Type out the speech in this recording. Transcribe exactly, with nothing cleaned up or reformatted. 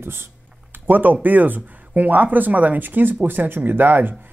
Quanto ao peso, com aproximadamente quinze por cento de umidade,